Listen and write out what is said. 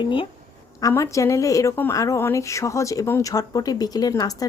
নিয়ে। আমার চ্যানেলে এরকম আরও অনেক সহজ এবং ঝটপটে বিকেলের নাস্তার।